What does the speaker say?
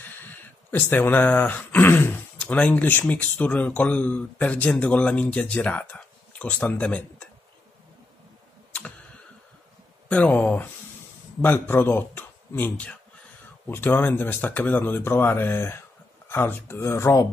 Questa è una English mixture per gente con la minchia girata costantemente. Però bel prodotto, minchia. Ultimamente mi sta capitando di provare roba.